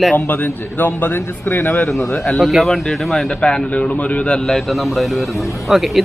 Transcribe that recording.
9 inch. ഇത് 9 inch സ്ക്രീനാണ് വരുന്നത്. എല്ലാ വണ്ടിയുടെയും അതിന്റെ പാനലുകളും ഒരുവിധം എല്ലായിട്ടും നമ്മുടെ കയ്യിൽ വരുന്നുണ്ട്. ഓക്കെ.